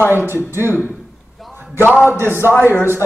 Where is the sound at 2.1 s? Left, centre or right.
Left.